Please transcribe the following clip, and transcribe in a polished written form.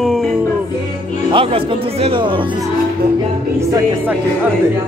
Aguas con tus dedos. Saque, saque, arde.